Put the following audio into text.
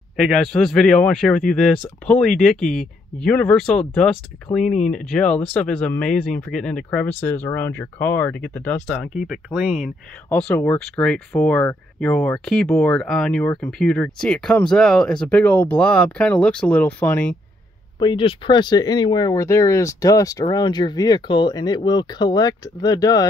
Hey guys, for this video I want to share with you this PULIDIKI Universal Dust Cleaning Gel. This stuff is amazing for getting into crevices around your car to get the dust out and keep it clean. Also works great for your keyboard on your computer. See, it comes out as a big old blob, kind of looks a little funny, but you just press it anywhere where there is dust around your vehicle and it will collect the dust.